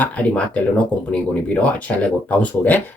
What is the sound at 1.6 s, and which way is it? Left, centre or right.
Speech, centre.